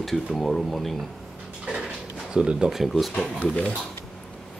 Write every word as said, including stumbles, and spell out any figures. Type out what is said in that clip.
Till tomorrow morning, so the dog can go back to the.